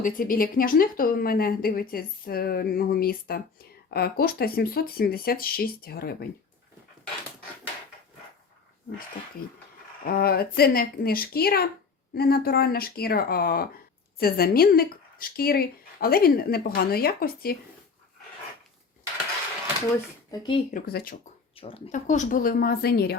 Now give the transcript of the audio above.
Це білі княжни, хто мене дивиться з мого міста, коштує 776 гривень. Ось такий. Це не шкіра, не натуральна шкіра, а це замінник шкіри, але він непоганої якості. Ось такий рюкзачок чорний. Також були в магазині.